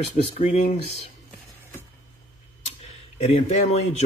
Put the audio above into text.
Christmas greetings. Eddie and family,